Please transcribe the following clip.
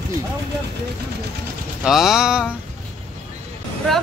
हाँ।